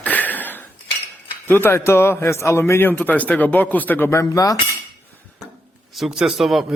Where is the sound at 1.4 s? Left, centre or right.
Left.